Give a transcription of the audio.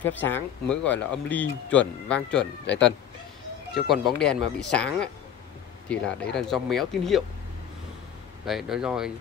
Phép sáng mới gọi là âm ly chuẩn, vang chuẩn, giải tần. Chứ còn bóng đèn mà bị sáng ấy, thì là đấy là do méo tín hiệu. Đấy, đó do.